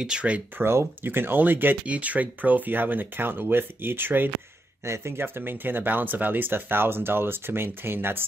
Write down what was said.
ETrade Pro. You can only get ETrade Pro if you have an account with ETrade, and I think you have to maintain a balance of at least $1,000 to maintain that